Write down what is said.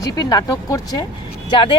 বিজেপির নাটক করছে, যাদের।